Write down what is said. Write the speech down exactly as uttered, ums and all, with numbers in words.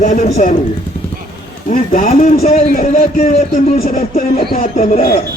ಗಾಲಿಬ್ ಸಾಹೇಬ್ರಿಗೆ. ಈ ಗಾಲಿಬ್ ಸಾಹೇಬ್ ನರಗಾಕೆ ಇವತ್ತಿನ ದಿವಸ ರಸ್ತೆ ಇಲ್ಲಪ್ಪ ಅಂತಂದ್ರ.